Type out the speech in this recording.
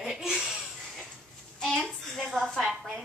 And there's a little flap. Wait a